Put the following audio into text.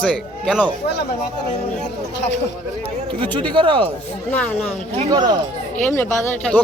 কেন? তুই কি চুরি করস? না না। কি করস? এমনি বাজারে।